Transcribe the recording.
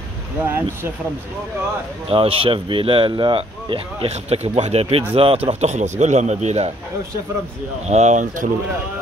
لا، عند الشيف رمزي. الشيف بلال يخبطك بوحده بيتزا تروح تخلص، قول لهم يا بلال. الشيف رمزي. ندخلوا.